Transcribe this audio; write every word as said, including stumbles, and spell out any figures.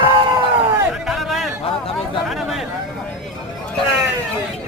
Bharat.